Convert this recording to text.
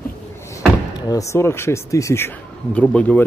46 тысяч, грубо говоря.